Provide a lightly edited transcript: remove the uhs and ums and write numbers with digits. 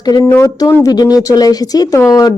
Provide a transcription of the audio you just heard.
নতুন ভিডিও নিয়ে চলে এসেছি। তো।